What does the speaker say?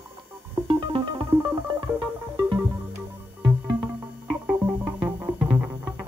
(no speech)